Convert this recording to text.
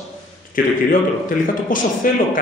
Και το κυριότερο, τελικά το πόσο θέλω.